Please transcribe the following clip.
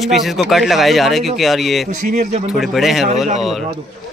Pieces को cut लगाए जा रहे हैं क्योंकि यार ये थोड़े बड़े हैं रोल और।